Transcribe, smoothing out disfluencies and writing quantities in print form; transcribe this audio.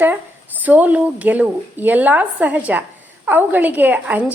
ಸೋಲು ಗೆಲುವು ಎಲ್ಲ ಸಹಜ. ಅವುಗಳಿಗೆ.